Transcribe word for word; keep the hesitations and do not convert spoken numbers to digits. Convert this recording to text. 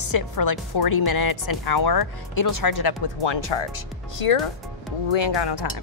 Sit for like forty minutes, an hour, it'll charge it up with one charge. Here, we ain't got no time.